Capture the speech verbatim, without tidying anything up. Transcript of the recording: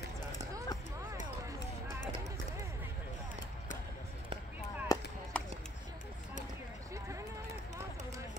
Don't smile. She turned around and smiled. I was like.